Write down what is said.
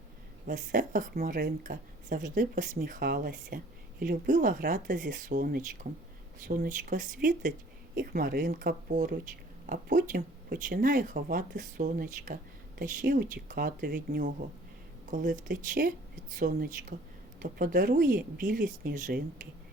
Весела хмаринка завжди посміхалася і любила грати зі сонечком. Сонечко світить, і хмаринка поруч, а потім починає ховати сонечка та ще й утікати від нього. Коли втече від сонечка, то подарує білі сніжинки.